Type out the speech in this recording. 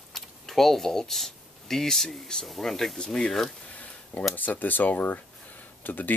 12 volts DC. So we're going to take this meter, and we're going to set this over to the